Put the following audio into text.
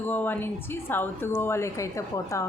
గోవా నుంచి సౌత్ గోవాలోకి అయితే పోతా.